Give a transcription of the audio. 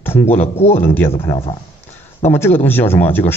通过了过冷电子膨胀阀。那么这个东西叫什么？这个。